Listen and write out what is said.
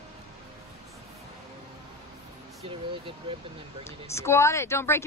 Get a really good grip and then bring it in. Squat it, don't break your